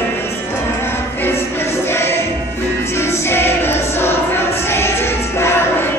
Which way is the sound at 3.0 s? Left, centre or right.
Left.